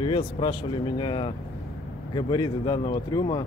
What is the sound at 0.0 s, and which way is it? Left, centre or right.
Speech, left.